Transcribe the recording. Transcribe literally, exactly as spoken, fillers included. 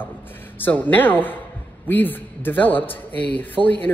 So now we've developed a fully